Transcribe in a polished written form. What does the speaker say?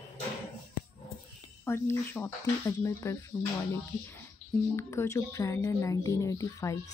और ये शॉप थी अजमल परफ्यूम वाले की। इनका जो ब्रांड है 1985।